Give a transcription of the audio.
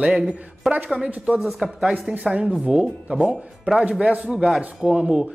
Alegre, praticamente todas as capitais têm saindo voo, tá bom? Para diversos lugares, como